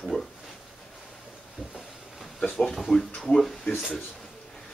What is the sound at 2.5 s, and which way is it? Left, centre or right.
Speech, centre.